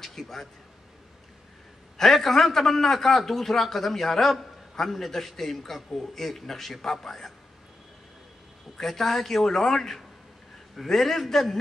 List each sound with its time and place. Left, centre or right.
0.2 s a man's voice: centre
2.0 s a man's voice: centre
8.7 s a man's voice: centre